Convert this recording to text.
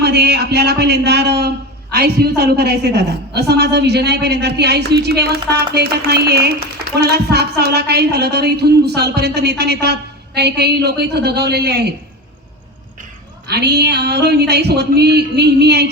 मध्ये आपल्याला पहिल्यांदा ICU चालू करायचे दादा, असं माझं विजन आहे पहिल्यांदा की ICUची व्यवस्था आपल्या याच्यात नाहीये. कोणाला साप चावला, काही झालं तर इथून भुसावळपर्यंत नेता नेता काही काही लोक इथं दगावलेले आहेत. आणि रोहिणीताई सोबत मी नेहमी यायची.